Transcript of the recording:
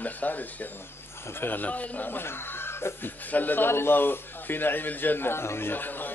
خالد شيخنا. فعلا. خلده الله في نعيم الجنة. آمين.